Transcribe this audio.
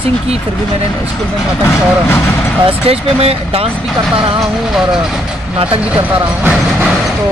की, फिर भी मैंने स्कूल में नाटक और स्टेज पे मैं डांस भी करता रहा हूँ और नाटक भी करता रहा हूँ। तो।